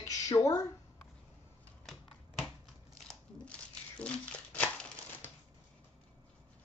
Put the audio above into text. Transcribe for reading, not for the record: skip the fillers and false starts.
Shore. Shore.